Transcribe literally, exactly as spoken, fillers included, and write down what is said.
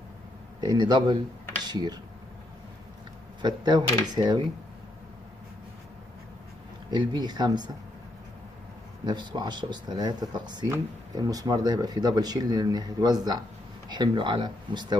لأن double shear. فال tau هيساوي ال B خمسة نفسه عشرة أس تلاتة تقسيم المسمار ده هيبقى فيه double shear لأن هيتوزع حمله على مستوى.